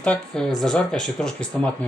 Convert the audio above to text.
Так, зажарка ще трошки з томатною.